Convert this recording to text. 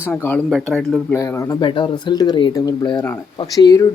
ക്കാളും better ആയിട്ടുള്ള ഒരു പ്ലെയറാണ്, better result create ചെയ്യുന്ന ഒരു പ്ലെയറാണ്. പക്ഷേ ഈ ഒരു